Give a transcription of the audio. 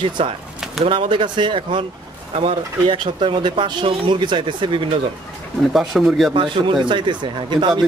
চায়। যেমন আমাদের কাছে এখন আমার এই এক সপ্তাহের মধ্যে 500 মুরগি চাইতেছে বিভিন্ন জন, মানে 500 মুরগি আপনার 500 মুরগি চাইতেছে। হ্যাঁ, কিন্তু আমি